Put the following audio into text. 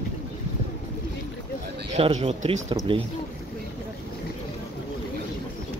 Шаржево 300 рублей.